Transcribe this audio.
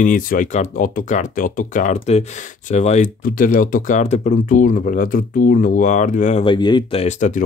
All'inizio hai 8 carte, 8 carte, cioè vai tutte le 8 carte per un turno, per l'altro turno guardi, vai via di testa, ti.